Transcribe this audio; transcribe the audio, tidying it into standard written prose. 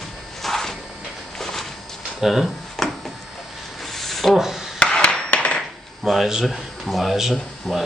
Так. О! Майже, майже, майже.